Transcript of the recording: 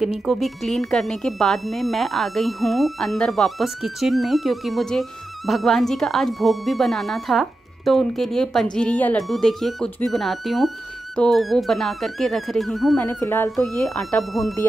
को भी क्लीन करने के बाद में मैं आ गई हूँ अंदर वापस किचन में, क्योंकि मुझे भगवान जी का आज भोग भी बनाना था। तो उनके लिए पंजीरी या लड्डू देखिए कुछ भी बनाती हूँ तो वो बना करके रख रही हूँ। मैंने फ़िलहाल तो ये आटा भून दिया।